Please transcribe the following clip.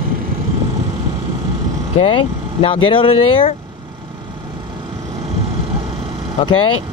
Okay, now get out of there. Okay.